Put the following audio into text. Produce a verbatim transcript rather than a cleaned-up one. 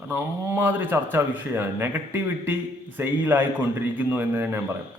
കാരണം അമ്മാതിരി ചർച്ചാ വിഷയമാണ്. നെഗറ്റിവിറ്റി സെയിലായിക്കൊണ്ടിരിക്കുന്നു എന്ന് തന്നെ ഞാൻ പറയാം.